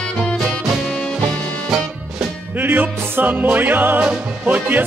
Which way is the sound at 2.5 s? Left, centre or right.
Right.